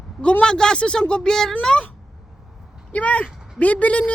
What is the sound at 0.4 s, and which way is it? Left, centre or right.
Speech, centre.